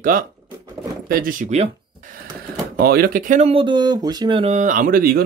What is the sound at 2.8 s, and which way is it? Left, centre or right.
Speech, right.